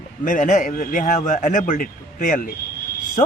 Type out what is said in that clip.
We have enabled it clearly. So.